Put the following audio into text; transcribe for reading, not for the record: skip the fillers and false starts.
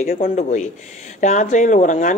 കൊണ്ടുപോയി. രാത്രിയിൽ ഉറങ്ങാൻ.